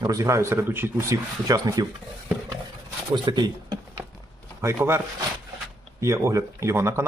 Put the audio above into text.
Розіграю серед усіх учасників ось такий гайковерт. Є огляд його на каналі.